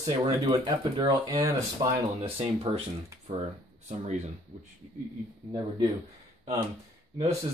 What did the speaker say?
Say we're going to do an epidural and a spinal in the same person for some reason, which you never do. Notice.